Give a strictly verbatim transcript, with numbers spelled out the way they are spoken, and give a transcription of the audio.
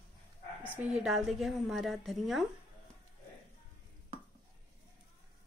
इसमें ये डाल देंगे हम हमारा धनिया।